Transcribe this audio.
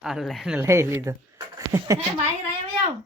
આ લઈ લીધો.